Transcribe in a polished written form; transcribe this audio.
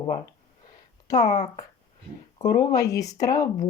Так, корова їсть траву.